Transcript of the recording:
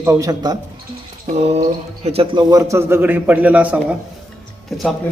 पाहू शकता, ह्याच्यातला वरचाच दगड हे पडलेला असावा, त्याचा आपल्याला.